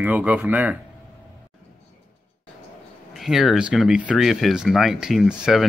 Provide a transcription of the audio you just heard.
We'll go from there. Here is going to be three of his 1970.